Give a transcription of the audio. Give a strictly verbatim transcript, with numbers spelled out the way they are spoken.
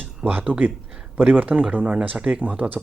वाहतुकीत परिवर्तन घडवून आणण्यासाठी एक महत्त्वाचं.